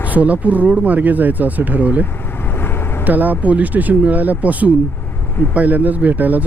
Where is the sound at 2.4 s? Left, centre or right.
Left.